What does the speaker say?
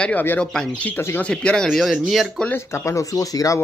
Aviario Panchito, así que no se pierdan el video del miércoles. Capaz lo subo si grabo.